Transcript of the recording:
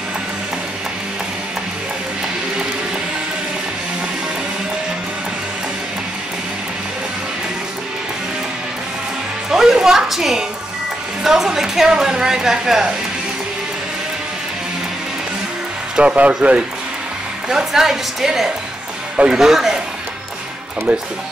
What were you watching? Because I was on the camera went right back up. Star Power's ready. No, it's not. I just did it. Oh, you did? On it. I missed it.